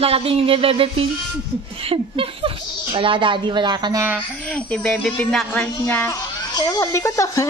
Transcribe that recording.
Nakatingin kay Bebe Pin. Wala, daddy, wala ka na. Si Bebe Pin na crush niya. Eh, malikot oh.